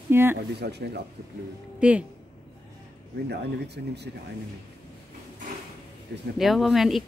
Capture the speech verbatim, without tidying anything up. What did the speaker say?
Ja. Aber die ist halt schnell abgeblüht. ดิ Wenn der eine willst, dann nimmst du der eine mit. Das ist eine เดี๋ยวว่าแมนอีก.